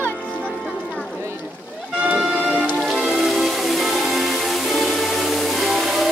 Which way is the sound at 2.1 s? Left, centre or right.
Right.